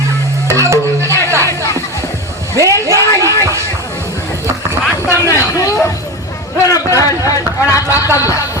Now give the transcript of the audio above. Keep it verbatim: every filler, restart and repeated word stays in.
મેલ ભાઈ. પણ આટલા.